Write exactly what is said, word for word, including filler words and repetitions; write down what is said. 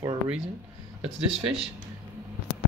For a reason. That's this fish.